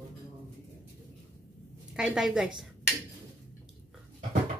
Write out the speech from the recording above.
Kain tayo, guys.